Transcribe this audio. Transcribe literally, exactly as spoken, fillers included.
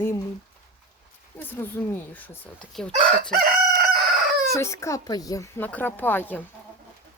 Ними. Не зрозумію, що це таке от, що це. Щось капає, накрапає.